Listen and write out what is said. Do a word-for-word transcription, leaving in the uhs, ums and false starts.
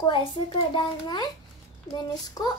को ऐसे कर डालना है, then इसको।